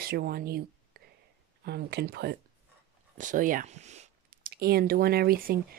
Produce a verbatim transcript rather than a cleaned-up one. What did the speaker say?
One you um, can put. So yeah. And when everything